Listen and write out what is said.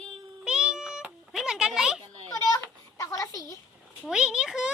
ปิ้งเฮ้ยเหมือนกันไหม ตัวเดิมแต่คนละสี อุ้ยนี่คือ